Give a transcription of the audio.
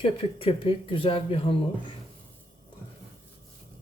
Köpük köpük güzel bir hamur.